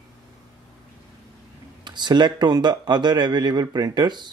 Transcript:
Select on the other available printers.